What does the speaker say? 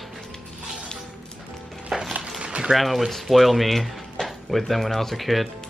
Grandma would spoil me with them when I was a kid.